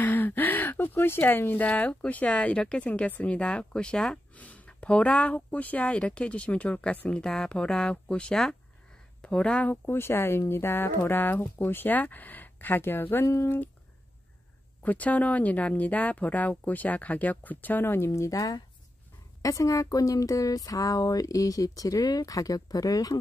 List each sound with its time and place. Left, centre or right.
0.0 s speech: left
13.3 s speech: left
14.8 s speech: centre; by 23.1 s left